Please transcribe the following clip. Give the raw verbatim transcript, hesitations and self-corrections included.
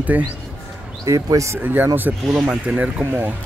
Y pues ya no se pudo mantener como.